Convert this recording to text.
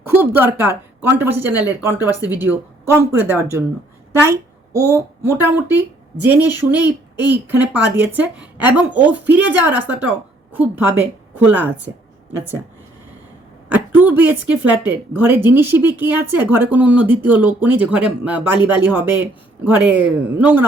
খুব দরকার কন্ট্রোভার্সি চ্যানেলের কন্ট্রোভার্সি ভিডিও কম করে দেওয়ার জন্য। তাই ও মোটামুটি জেনে শুনেই এইখানে পা দিয়েছে এবং ও ফিরে যাওয়ার রাস্তাটাও খুবভাবে খোলা আছে। আচ্ছা, আর 2 BHK ফ্ল্যাটের ঘরে জিনিসই কি আছে, ঘরে কোনো অন্য দ্বিতীয় লোক নেই যে ঘরে বালি বালি হবে, ঘরে নোংরা।